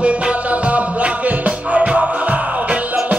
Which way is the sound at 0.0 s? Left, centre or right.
Right.